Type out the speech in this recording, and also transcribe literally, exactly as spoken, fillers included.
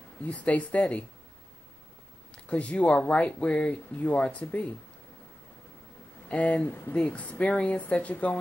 You stay steady 'cause you are right where you are to be. And the experience that you're going